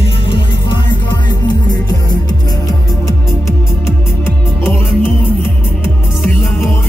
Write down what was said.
Voit vain kaipuuni täyttää. Ole mun, sillä voin.